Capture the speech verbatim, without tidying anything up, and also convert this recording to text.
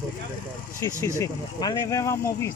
Sì, sì, sì, ma le avevamo viste.